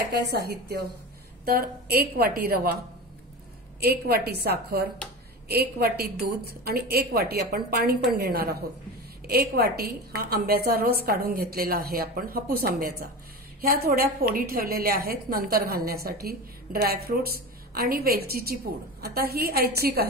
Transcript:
काय काय साहित्य, तर 1 वाटी रवा, 1 वाटी साखर, 1 वाटी दूध आणि 1 वाटी आपण पाणी पण घेणार आहोत. 1 वाटी हा आंब्याचा रस काढून घेतलेला आहे आपण, हापूस आंब्याचा. ह्या थोड्या फोडी ठेवलेल्या आहेत नंतर घालण्यासाठी, ड्रायफ्रुट्स आणि वेलचीची पूड. आता ही ऐच्छिक आहे.